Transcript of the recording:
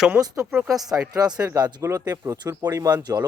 সমস্ত প্রকার সাইট্রাসের গাছগুলোতে প্রচুর পরিমাণ জল।